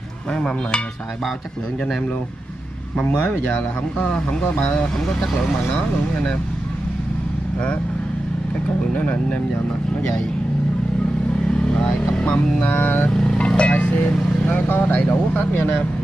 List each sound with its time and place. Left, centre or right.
0.3 s a sound: centre
3.3 s speech: left
4.7 s a sound: centre
8.9 s speech: left
11.7 s speech: centre
12.6 s vehicle: left
13.1 s vehicle: centre
13.5 s vehicle: left
13.7 s speech: left
15.3 s vehicle: left